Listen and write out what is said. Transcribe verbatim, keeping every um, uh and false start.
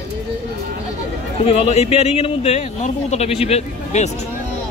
খুবই ভালো। এই পেয়ারিং এর মধ্যে নর কবুতরটা বেশি বেস্ট।